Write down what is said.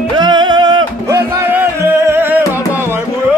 Yo sa rele, papa way pou yo.